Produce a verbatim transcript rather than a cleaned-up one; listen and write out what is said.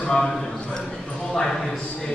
Some other things, but the whole idea of state.